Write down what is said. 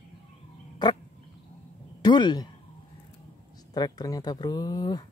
Krek. Dul. Strike ternyata, bro.